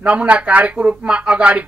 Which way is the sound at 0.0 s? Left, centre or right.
Centre.